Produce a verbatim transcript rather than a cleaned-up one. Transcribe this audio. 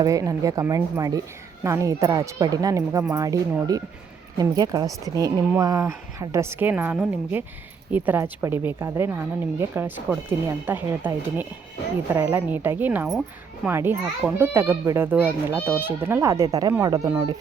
ನನಗೆ ಕಮೆಂಟ್ ಮಾಡಿ. ನಾನು ಈ ಥರ ಅಚ್ಪಡಿನ ನಿಮ್ಗೆ ಮಾಡಿ ನೋಡಿ ನಿಮಗೆ ಕಳಿಸ್ತೀನಿ. ನಿಮ್ಮ ಅಡ್ರೆಸ್ಗೆ ನಾನು ನಿಮಗೆ ಈ ಥರ ಅಚ್ಪಡಿ ಬೇಕಾದರೆ ನಾನು ನಿಮಗೆ ಕಳಿಸ್ಕೊಡ್ತೀನಿ ಅಂತ ಹೇಳ್ತಾ ಇದ್ದೀನಿ. ಈ ಥರ ಎಲ್ಲ ನೀಟಾಗಿ ನಾವು ಮಾಡಿ ಹಾಕ್ಕೊಂಡು ತೆಗೆದು ಬಿಡೋದು, ಅದನ್ನೆಲ್ಲ ತೋರಿಸಿದ್ನಲ್ಲ, ಅದೇ ಥರ ಮಾಡೋದು ನೋಡಿ.